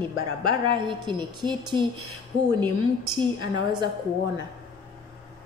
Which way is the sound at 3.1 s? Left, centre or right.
Centre.